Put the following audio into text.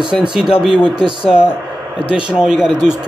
SendCW with this addition, all you got to do is